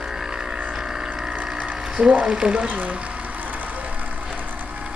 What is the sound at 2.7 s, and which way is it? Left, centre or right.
Speech, right.